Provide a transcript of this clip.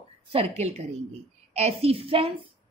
Circle करेंगे। ऐसी fence.